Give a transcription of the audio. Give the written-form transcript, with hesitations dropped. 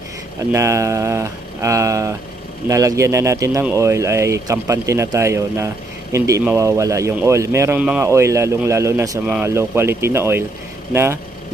Na nalagyan na natin ng oil ay kampante na tayo na hindi mawawala yung oil. Merong mga oil, lalong lalo na sa mga low quality na oil na.